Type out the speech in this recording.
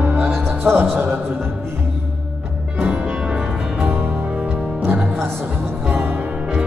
And it's a torture to the east and across the Rubicon.